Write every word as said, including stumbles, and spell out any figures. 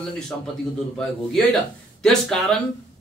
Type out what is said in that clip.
सार्वजनिक सम्पत्तिको दुरुपयोग हो कि होइन? त्यसकारण।